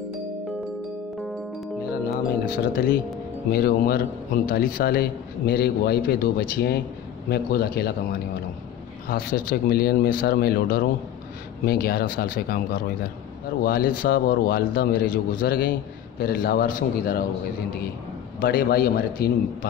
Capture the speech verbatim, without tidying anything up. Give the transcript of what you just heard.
मेरा नाम है नसरत अली, मेरी उम्र उनतालीस साल है। मेरे एक वाइफ है, दो बच्चियाँ हैं। मैं खुद अकेला कमाने वाला हूँ। हास्य मिलियन में सर मैं लोडर हूँ। मैं ग्यारह साल से काम कर रहा हूँ इधर। सर वालिद साहब और वालिदा मेरे जो गुज़र गए, फिर लावारसों की तरह हो गई ज़िंदगी। बड़े भाई हमारे तीन।